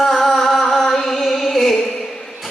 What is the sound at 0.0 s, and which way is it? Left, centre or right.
Music, centre.